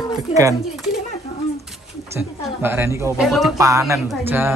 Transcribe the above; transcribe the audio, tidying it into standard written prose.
Degan. Jan, Mbak Reni kok apa-apa dipanen lho.